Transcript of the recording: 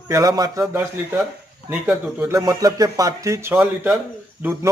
પહેલાં માત્ર 10 લીટર નીકળતું હતું, એટલે મતલબ કે 5થી 6 લીટર દૂધનો.